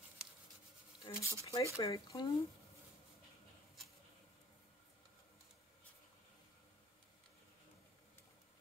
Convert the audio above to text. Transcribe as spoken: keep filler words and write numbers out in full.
There's the plate, very clean.